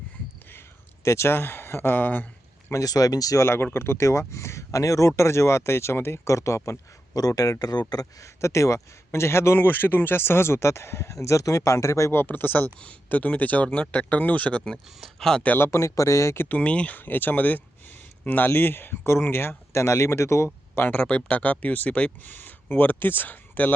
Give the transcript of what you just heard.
त्याच्या म्हणजे सोयाबीनची जेव्हा लागवड करतो तेव्हा आणि रोटर जेव्हा आता याच्यामध्ये करतो आपण रोटॅरेटर रोटर, तर तेव्हा म्हणजे ह्या दोन गोष्टी तुमच्या सहज होतात. जर तुम्ही पांढरे पाईप वापरत असाल तर तुम्ही त्याच्यावरनं ट्रॅक्टर नेऊ शकत नाही. हां, त्याला पण एक पर्याय आहे की तुम्ही याच्यामध्ये नाली करून घ्या, त्या नालीमध्ये तो पांढरा पाईप टाका, PVC pipe वरतीच त्याला.